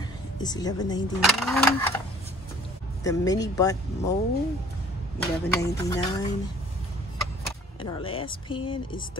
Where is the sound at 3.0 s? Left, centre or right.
Centre.